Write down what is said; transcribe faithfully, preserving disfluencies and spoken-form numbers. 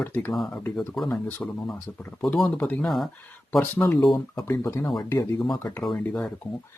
படுத்திக்கலாம் அப்படிங்கிறது கூட நான் இங்கே சொல்லணும்னு ஆசைப்படுறேன். பொதுவாக வந்து பார்த்தீங்கன்னா பர்சனல் லோன் அப்படின்னு பார்த்தீங்கன்னா வட்டி அதிகமாக கட்ட வேண்டியதாக இருக்கும்.